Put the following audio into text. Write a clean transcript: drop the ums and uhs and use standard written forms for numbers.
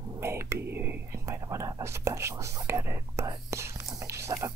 Maybe you might want to have a specialist look at it, but let me just have a